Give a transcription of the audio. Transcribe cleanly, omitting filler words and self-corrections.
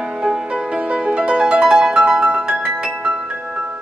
(no speech)